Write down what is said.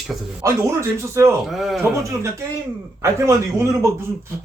시켰어 지금. 아니 근데 오늘 재밌었어요. 네. 저번 주는 그냥 게임 알팽만 했는데 오늘은 막 무슨.